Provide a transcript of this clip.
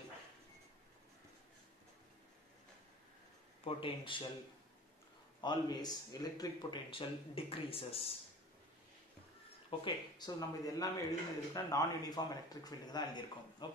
Potential, always electric potential decreases. Okay, so நம்ம இது எல்லாமே எழுதினது எதுக்குன்னா நான் யூனிஃபார்ம் எலக்ட்ரிக் ஃபீல்டுக்கு தான் எழுதியிருக்கோம்.